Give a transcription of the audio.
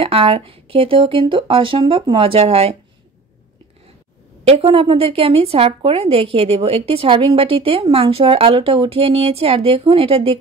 আর খেতেও কিন্তু অসম্ভব মজার হয়। এখন আপনাদেরকে আমি সার্ভ করে দেখিয়ে দেব। একটি সার্ভিং বাটিতে মাংস আর আলুটা উঠিয়ে নিয়েছি। আর দেখুন, এটা দেখতে